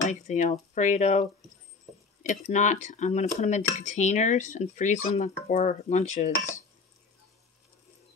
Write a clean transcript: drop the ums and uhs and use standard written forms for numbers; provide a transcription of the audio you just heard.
like the Alfredo. If not, I'm going to put them into containers and freeze them for lunches.